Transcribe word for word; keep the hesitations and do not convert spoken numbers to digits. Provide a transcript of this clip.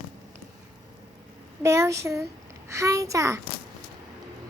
เบลฉันให้จ้ะ